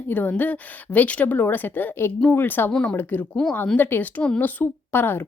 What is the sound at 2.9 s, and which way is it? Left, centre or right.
A woman's voice, left.